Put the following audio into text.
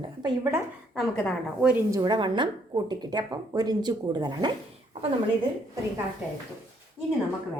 അപ്പോൾ ഇവിടെ നമുക്ക് താണ്ട 1 ഇഞ്ച് കൂടെ വണ്ണം കൂട്ടിക്കിട്ടി. അപ്പം 1 ഇഞ്ച് കൂടുതലാണ്. അപ്പോൾ നമ്മളിത് ഇത്രയും കറക്റ്റായിരിക്കും. ഇനി നമുക്ക്